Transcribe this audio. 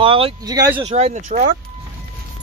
Did you guys just ride in the truck?